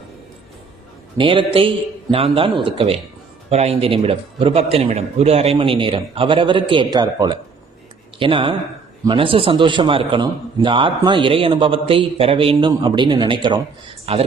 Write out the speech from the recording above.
நேரத்தை நான் தான் ஒதுக்க வேண்டும். ஒரு 5 நிமிடம், ஒரு 10 நிமிடம், ஒரு அரை மணி நேரம், அவரவருக்கு ஏற்றாற் போல. ஏன்னா மனசு சந்தோஷமா இருக்கணும், இந்த ஆத்மா இறை அனுபவத்தை பெற வேண்டும் அப்படின்னு நினைக்கிறோம்.